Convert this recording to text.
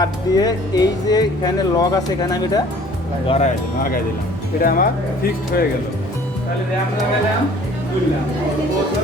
দিয়ে এই যে এখানে লক আছে, এখানে আমি এটা বাড়াই দিলাম, আগাই দিলাম, এটা আমার ফিক্সড হয়ে গেল। তাহলে র্যাম লাগাইলাম, খুললাম।